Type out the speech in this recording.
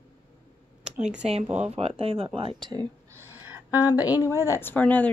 Example of what they look like too. But anyway, that's for another